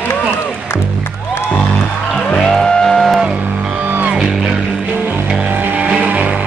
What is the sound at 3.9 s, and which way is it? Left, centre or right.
Music, right.